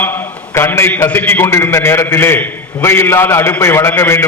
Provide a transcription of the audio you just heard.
கண்ணை கசக்கிக் கொண்டிருந்த நேரத்திலே புகையில்லாத அடுப்பை வழங்க வேண்டும்.